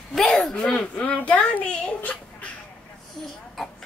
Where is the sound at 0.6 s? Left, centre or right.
Centre.